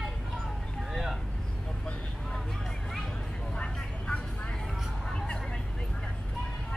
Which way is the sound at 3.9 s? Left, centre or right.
Left.